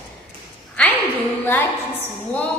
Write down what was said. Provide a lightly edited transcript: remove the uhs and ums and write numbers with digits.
I'm the luckiest woman.